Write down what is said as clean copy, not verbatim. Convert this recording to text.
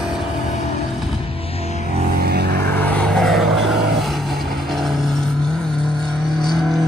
(no speech)